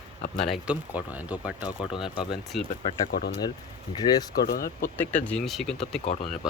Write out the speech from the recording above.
আপনার একদম কটনের, দোপাট্টাও কটনের পাবেন, স্লিপের প্যাডটা কটনের, ড্রেস কটনের, প্রত্যেকটা জিনিসই কিন্তু আপনি কটনের পাবেন।